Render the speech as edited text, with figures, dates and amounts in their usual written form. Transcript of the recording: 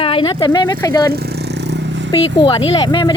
ายนะ แต่แม่ไม่เคยเดิน ปีกว่านี่แหละแม่ไม่